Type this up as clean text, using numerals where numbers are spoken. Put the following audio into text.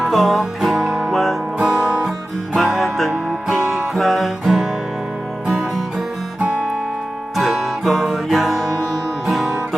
ก็ผิดหวัง มาตั้งกี่ครั้ง เธอก็ยังอยู่ต